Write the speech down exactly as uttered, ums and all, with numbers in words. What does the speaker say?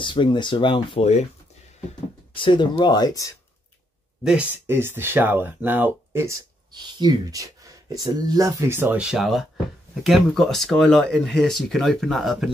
Swing this around for you. To the right, this is the shower. Now, it's huge. It's a lovely size shower. Again, we've got a skylight in here so you can open that up and